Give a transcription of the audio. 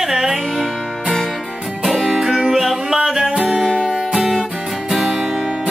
ない。僕はまだ。